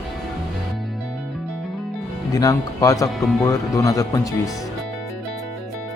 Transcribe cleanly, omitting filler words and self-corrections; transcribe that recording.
दिनांक 5 ऑक्टोबर 2025.